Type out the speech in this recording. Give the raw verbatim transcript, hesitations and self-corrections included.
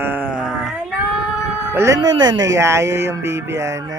Wala na na nayaya yung baby Ana.